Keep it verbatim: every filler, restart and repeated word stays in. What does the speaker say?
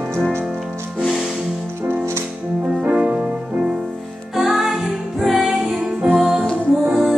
I am praying for the one.